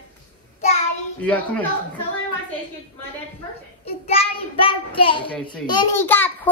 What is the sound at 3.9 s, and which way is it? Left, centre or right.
A child's voice, centre.